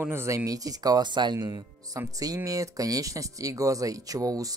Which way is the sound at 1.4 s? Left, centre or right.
Right.